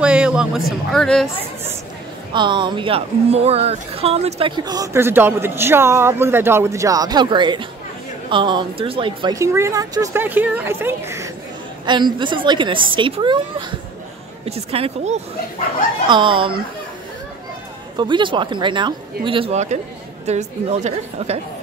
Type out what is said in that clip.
Way along with some artists. We got more comics back here. There's a dog with a job. Look at that dog with a job. How great. There's like Viking reenactors back here, I think. And this is like an escape room, which is kind of cool. But we just walking right now. We just walking. There's the military. Okay.